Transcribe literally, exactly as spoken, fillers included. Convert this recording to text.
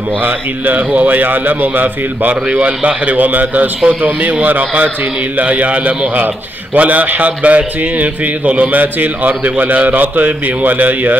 إلا هو ويعلم ما في البر والبحر وما تسقط من ورقة إلا يعلمها ولا حبة في ظلمات الأرض ولا رطب ولا.